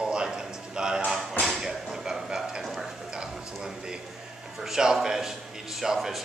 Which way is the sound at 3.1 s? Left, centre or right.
Centre.